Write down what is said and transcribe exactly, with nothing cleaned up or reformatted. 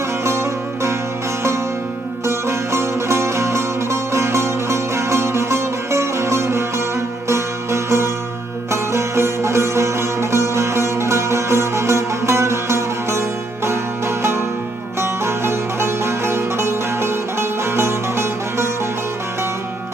(no speech)